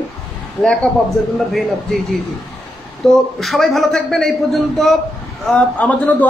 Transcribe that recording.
Lack of observing the vein of, জি জি জি। তো সবাই ভালো থাকবেন, এই পর্যন্ত। আমার জন্য দোয়া।